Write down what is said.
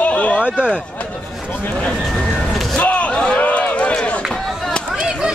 Ajde!